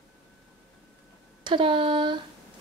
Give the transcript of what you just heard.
Ta-da!